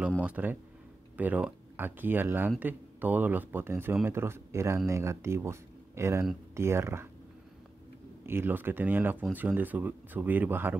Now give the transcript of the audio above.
Lo mostré, pero aquí adelante todos los potenciómetros eran negativos, eran tierra, y los que tenían la función de subir y bajar.